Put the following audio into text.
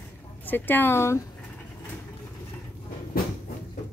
Sit down.